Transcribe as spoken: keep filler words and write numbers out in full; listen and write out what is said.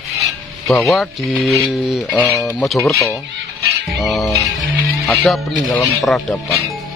Bahwa di eh, Mojokerto eh, ada peninggalan peradaban.